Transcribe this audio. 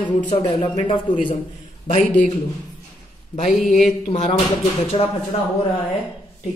Routes of development of tourism. भाई देख लो भाई, ये तुम्हारा मतलब जो गचड़ा फचड़ा हो रहा है, ठीक।